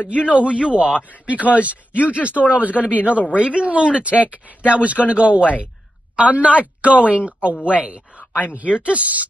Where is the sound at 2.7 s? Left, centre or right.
Left.